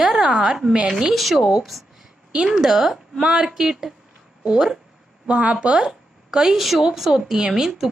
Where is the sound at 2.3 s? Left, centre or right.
Centre.